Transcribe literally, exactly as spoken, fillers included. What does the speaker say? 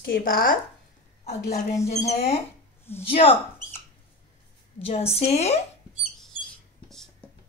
के बाद अगला व्यंजन है ज। ज से।